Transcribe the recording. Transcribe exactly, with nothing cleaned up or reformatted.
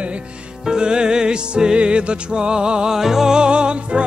They see the triumph.